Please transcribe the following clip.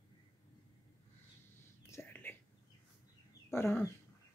Sadly. पर हाँ।